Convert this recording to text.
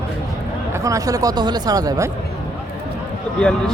এখন আসলে কত হলে ছাড়া যায় ভাই? 42।